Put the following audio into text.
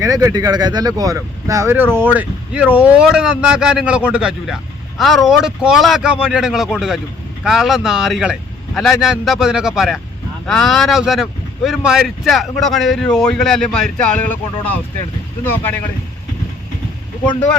ഇങ്ങനെ കെട്ടിക്കിടക്കുക, ഇതല്ലേ കോലം. ഒരു റോഡ്, ഈ റോഡ് നന്നാക്കാൻ നിങ്ങളെ കൊണ്ട് കഴിയൂല. ആ റോഡ് കോളാക്കാൻ വേണ്ടിയാണ് നിങ്ങളെ കൊണ്ട് കഴിയും. കള്ള നാറികളെ. അല്ല ഞാൻ എന്താ ഇതിനൊക്കെ പറയാ. ഞാൻ അവസാനം ഒരു മരിച്ച ഇങ്ങോട്ടൊക്കെ ഒരു രോഗികളെ അല്ലെങ്കിൽ മരിച്ച ആളുകളെ കൊണ്ടുപോകുന്ന അവസ്ഥയാണ് ഇത്. നോക്കുകയാണെങ്കിൽ നിങ്ങൾ കൊണ്ടുപോകാൻ.